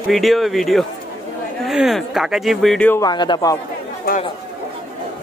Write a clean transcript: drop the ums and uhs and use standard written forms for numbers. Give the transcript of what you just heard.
Video video काका जी video मांगा था पाप।